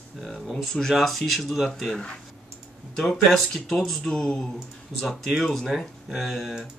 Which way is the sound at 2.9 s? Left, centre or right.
Centre.